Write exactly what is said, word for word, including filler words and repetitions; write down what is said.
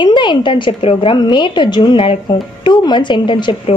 இந்த internship program May to June நடக்கும். Two months internship.